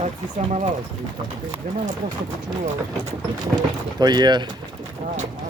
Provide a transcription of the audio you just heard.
Це сама лава стоїть. Для мене просто почула. То є. А.